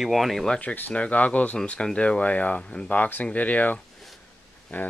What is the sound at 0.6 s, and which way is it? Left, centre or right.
Speech, left.